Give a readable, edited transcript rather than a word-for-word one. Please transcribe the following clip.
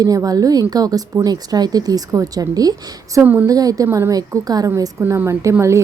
తినేవాళ్ళు ఇంకా ఒక స్పూన్ ఎక్స్ట్రా అయితే తీసుకోవచ్చండి. సో ముందుగా అయితే మనం ఎక్కువ కారం వేసుకున్నామంటే మళ్ళీ